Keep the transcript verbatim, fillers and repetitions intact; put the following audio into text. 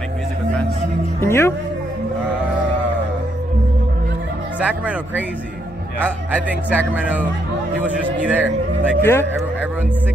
Make music with friends. And you? Uh, Sacramento crazy. Yeah. I, I think Sacramento people should just be there. Like, Yeah. every, everyone's sick.